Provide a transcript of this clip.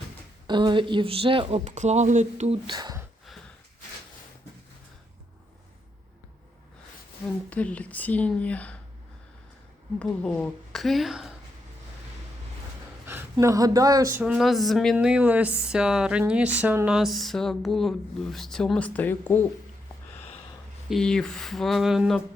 І вже обклали тут вентиляційні блоки. Нагадаю, що у нас змінилося. Раніше у нас було в цьому стояку і на